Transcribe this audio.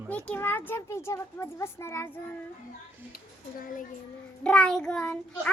Mickey Mouse jumping मध्ये बसणार, अजून ड्रॅगन.